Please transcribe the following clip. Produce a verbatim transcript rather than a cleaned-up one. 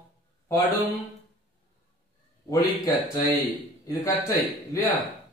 படும் ஒளிக்கற்றை, இது கற்றை இல்லையா?